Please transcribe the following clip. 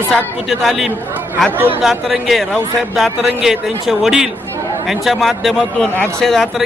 सातपुते तालीम अतुल दातरंगे, रावसाहेब दातरंगे त्यांचे वडील यांच्या माध्यमातून अक्षय दातरंगे.